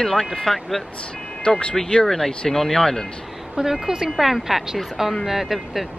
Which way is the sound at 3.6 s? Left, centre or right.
Right.